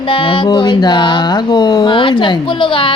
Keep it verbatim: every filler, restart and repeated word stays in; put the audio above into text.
గోవిందా గోవిందా. చెప్పులు.